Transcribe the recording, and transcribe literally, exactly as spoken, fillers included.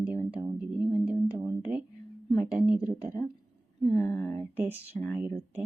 ಒಂದೇ ಒಂದು ತೊಗೊಂಡಿದ್ದೀನಿ. ಒಂದೇ ಒಂದು ತೊಗೊಂಡ್ರೆ ಮಟನ್ ಇದ್ರ ಥರ ಟೇಸ್ಟ್ ಚೆನ್ನಾಗಿರುತ್ತೆ.